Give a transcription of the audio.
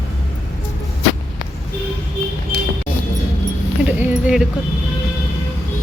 ಇದು ಹಿಡ್ಕೊ.